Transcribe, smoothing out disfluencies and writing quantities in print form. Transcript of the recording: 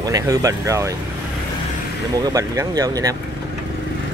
Con này hư bình rồi, mình mua cái bình gắn vô nha anh em.